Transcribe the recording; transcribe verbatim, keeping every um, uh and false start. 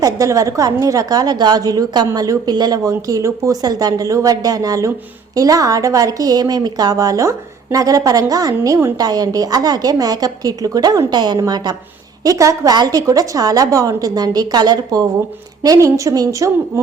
పెద్దల వరకు అన్ని రకాల గాజులు, కమ్మలు, పిల్లల వంకీలు, పూసల దండలు, వడ్డానాలు, ఇలా ఆడవారికి ఏమేమి కావాలో నగల పరంగా అన్నీ ఉంటాయండి. అలాగే మేకప్ కిట్లు కూడా ఉంటాయన్నమాట. ఇక క్వాలిటీ కూడా చాలా బాగుంటుందండి, కలర్ పోవు. నేను ఇంచుమించు.